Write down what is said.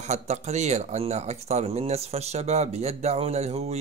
التقرير أن أكثر من نصف الشباب يدعون الهوية.